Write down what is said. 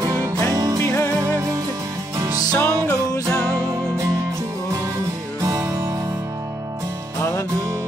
You can be heard. His song goes out to all the earth. Hallelujah.